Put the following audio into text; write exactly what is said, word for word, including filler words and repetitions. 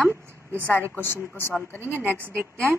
हम ये सारे क्वेश्चन को सॉल्व करेंगे। नेक्स्ट देखते हैं।